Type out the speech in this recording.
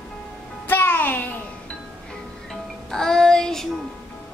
Bang.